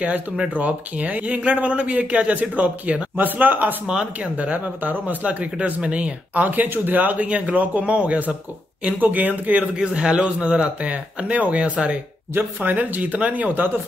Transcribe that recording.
Catch तुमने drop किए हैं, ये इंग्लैंड वालों ने भी एक कैच ऐसे ड्रॉप किया है ना। मसला आसमान के अंदर है, मैं बता रहा हूँ, मसला क्रिकेटर्स में नहीं है। आंखें चुधिया गई हैं, ग्लोकोमा हो गया सबको, इनको गेंद के इर्द गिर्द हेलोज नजर आते हैं, अन्य हो गए हैं सारे। जब फाइनल जीतना नहीं होता तो।